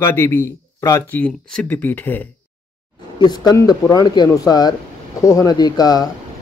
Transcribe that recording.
देवी प्राचीन सिद्धपीठ है। स्कंद पुराण के अनुसार खोह नदी का